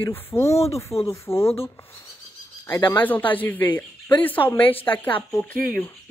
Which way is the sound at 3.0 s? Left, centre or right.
Left.